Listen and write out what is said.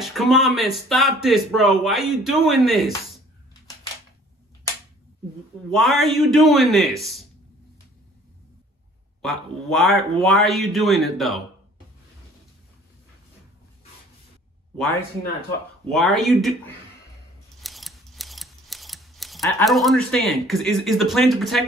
Come on, man. Stop this, bro. Why are you doing this? Why are you doing this? Why are you doing it, though? Why is he not talking? Why are you do? I don't understand. Because is the plan to protect